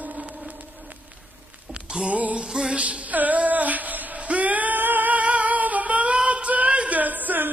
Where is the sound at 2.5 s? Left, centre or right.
Centre.